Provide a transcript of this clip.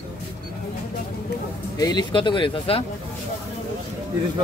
এই ইলিশ কত করে চাচা?